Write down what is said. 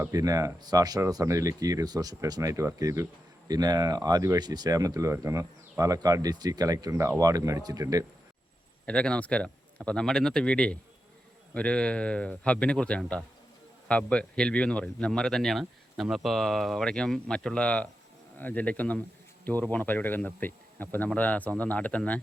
പിന്നെ സാക്ഷരതാ സമിതിയിലെ കീ റിസോഴ്സ് പേഴ്സണായിട്ട് വർക്ക് ചെയ്തു. പിന്നെ ആദിവാസി ക്ഷേമത്തിൽ വർക്കുന്നു. പാലക്കാട് ഡിസ്ട്രിക്ട് കളക്ടറിന്റെ അവാർഡ് മേടിച്ചിട്ടുണ്ട്. എല്ലാവർക്കും നമസ്കാരം. അപ്പോൾ നമ്മുടെ ഇന്നത്തെ വീഡിയോ ഒരു ഹബിനെ കുറിച്ചാണ് കേട്ടോ. Hub hill view എന്ന് പറയും. നമ്മുടെ തന്നെയാണ്. നമ്മളിപ്പോൾ അവിടേക്കും മറ്റുള്ള ജില്ലയ്ക്കൊന്നും ടൂർ പോണ പരിപാടിയൊക്കെ നിർത്തി. അപ്പോൾ നമ്മുടെ സ്വന്തം നാട്ടിൽ തന്നെ.